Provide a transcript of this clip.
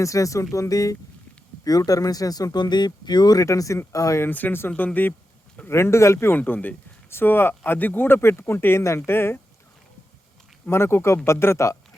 Insurance ఉంటుంది, pure term insurance ఉంటుంది, pure returns insurance ఉంటుంది, రెండు కలిపి ఉంటుంది. సో అది కూడా పెట్టుకుంటే ఏంటంటే మనకు ఒక భద్రత.